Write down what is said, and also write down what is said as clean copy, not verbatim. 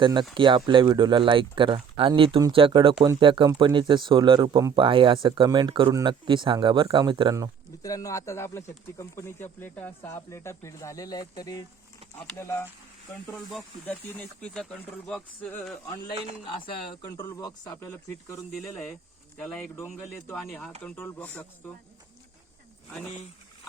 तर नक्की आपल्या व्हिडिओला लाईक करा आणि तुमच्याकडं कोणत्या कंपनीचं सोलर पंप आहे असं कमेंट करून नक्की सांगा बरं का मित्रांनो. मित्रांनो, आता आपल्या शक्ती कंपनीच्या प्लेटा, सहा प्लेटा फिट झालेल्या आहेत. तरी आपल्याला कंट्रोल बॉक्स सुद्धा 3 HPचा control box online असा कंट्रोल बॉक्स आपल्याला फिट करून दिलेला आहे. त्याला एक डोंगल येतो आणि हा कंट्रोल बॉक्स असतो आणि.